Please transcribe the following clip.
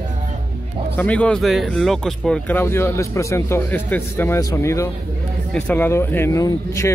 Amigos de Locos por Claudio, les presento este sistema de sonido instalado en un Chevy.